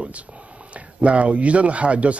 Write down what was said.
Now, you don't just